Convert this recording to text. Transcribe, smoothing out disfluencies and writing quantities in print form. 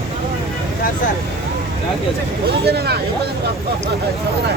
Sir sir.